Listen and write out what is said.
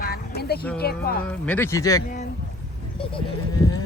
เหม็นแต่ขี้เก๊กว่ะ เหม็นแต่ขี้เจ๊ก แม่น